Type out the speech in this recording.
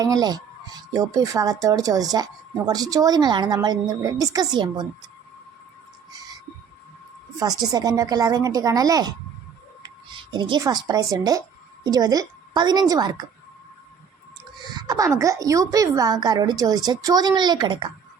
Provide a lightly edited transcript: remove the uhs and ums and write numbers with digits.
കഴിഞ്ഞല്ലേ? UP വിഭാഗത്തോട് ചോദിച്ച കുറച്ച് ചോദ്യങ്ങളാണ് നമ്മൾ ഇന്ന് ഇവിടെ ഡിസ്കസ് ചെയ്യാൻ പോകുന്നത്. ഫസ്റ്റ് സെക്കൻഡൊക്കെ എല്ലാവർക്കും കിട്ടി കാണല്ലേ? എനിക്ക് ഫസ്റ്റ് പ്രൈസ് ഉണ്ട്, 20-ൽ 15 മാർക്ക്. അപ്പോൾ നമുക്ക് UP വിഭാഗക്കാരോട് ചോദിച്ച ചോദ്യങ്ങളിലേക്ക് കടക്കാം.